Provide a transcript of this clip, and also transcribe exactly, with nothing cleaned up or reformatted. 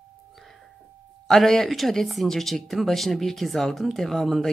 Araya üç adet zincir çektim. Başını bir kez aldım. Devamında